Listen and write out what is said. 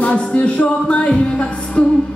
Стишок на имя, как стук.